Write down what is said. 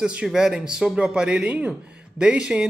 Tiverem sobre o aparelhinho, deixem.